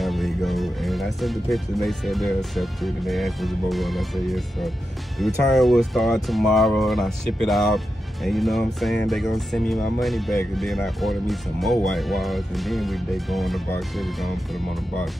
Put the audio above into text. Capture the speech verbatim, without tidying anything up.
There we go. And I sent the picture, and they said they accepted, and they asked was it BOGO, and I said yes. So the return will start tomorrow, and I ship it out. And you know what I'm saying? They gonna send me my money back, and then I order me some more white walls, and then we they go in the box, they we gonna put them on the box.